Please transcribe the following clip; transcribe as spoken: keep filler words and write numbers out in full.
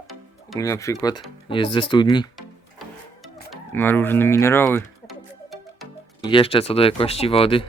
U mnie na przykład jest ze studni. Ma różne minerały. I jeszcze co do jakości wody.